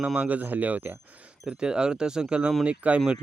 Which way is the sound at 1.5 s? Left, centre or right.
Centre.